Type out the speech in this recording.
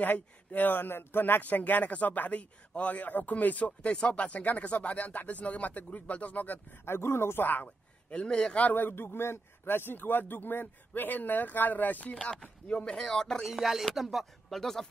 Yahay naag Shangaana ka soo baxday oo xukumayso, intay soo baxday Shangaana ka soo baxday, anta cadays nooga imaatay, guriga baldoos noo ay guriga noogu soo xaaqday. Ilmihii qaar waa dugmeen, raashinka waa dugmeen, wixii naga qaaday raashin ah iyo maxay oo dhar iyo yaal iyo dhanba baldoos.